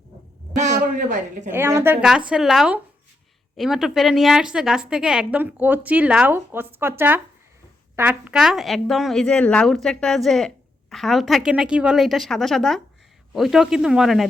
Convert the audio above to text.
এই আমাদের গাছের লাউ এইমাত্র পেরে নিয়ে আসছে গাছ থেকে, একদম কচি লাউ, কচকচা টাটকা একদম। এই যে লাউর একটা যে হাল থাকে না কি বলে এটা, সাদা সাদা, ওইটাও কিন্তু মরে নাই।